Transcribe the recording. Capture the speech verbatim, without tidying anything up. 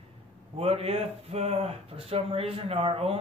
What if, uh, for some reason, our own